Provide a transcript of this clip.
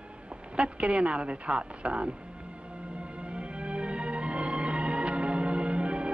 Let's get in out of this hot sun.